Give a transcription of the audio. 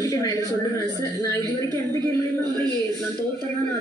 நான் இதை சொல்லுவேன் சார். நான் இது வரைக்கும் எந்த கேம்லையுமே வந்து நான் தோத்தேன்னா நான்.